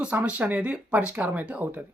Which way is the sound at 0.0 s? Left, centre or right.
Right.